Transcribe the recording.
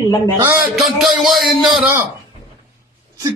Tantan wa inara.